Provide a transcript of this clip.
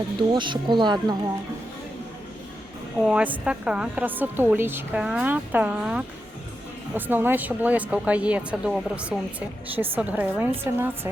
До шоколадного. Ось така красотулечка. Так. Основне, що блискавка є, це добре в сумці. 600 гривень ціна. Це.